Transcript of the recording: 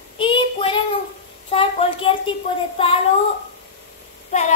Y pueden usar cualquier tipo de palo para.